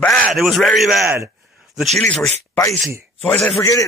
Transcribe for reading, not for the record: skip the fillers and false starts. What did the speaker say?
Bad. It was very bad. The chilies were spicy. So I said, forget it.